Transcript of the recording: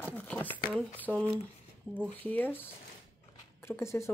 Aquí están, son bujías. Creo que sí son.